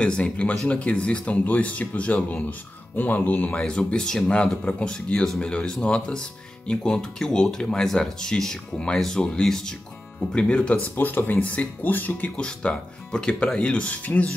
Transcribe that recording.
Exemplo, imagina que existam dois tipos de alunos. Um aluno mais obstinado para conseguir as melhores notas, enquanto que o outro é mais artístico, mais holístico. O primeiro está disposto a vencer custe o que custar, porque para ele os fins